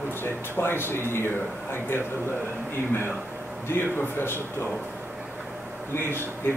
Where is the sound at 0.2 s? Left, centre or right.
Left.